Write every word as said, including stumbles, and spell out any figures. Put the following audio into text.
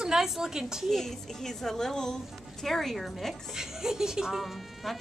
Nice looking teeth. He's, he's a little terrier mix. Um, not